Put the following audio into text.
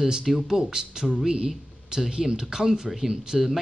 Steal books to read to him, to comfort him, to make.